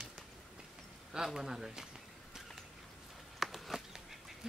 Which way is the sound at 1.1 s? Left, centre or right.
Centre.